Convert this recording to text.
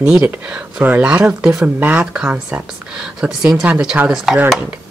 Needed for a lot of different math concepts. So at the same time, the child is learning.